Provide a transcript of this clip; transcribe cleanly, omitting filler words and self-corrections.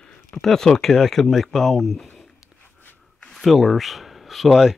But that's okay, I can make my own fillers. So I